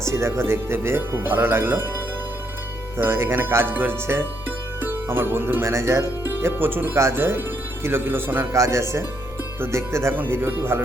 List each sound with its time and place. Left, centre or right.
0.0 s speech: right
3.0 s speech: right
8.5 s speech: right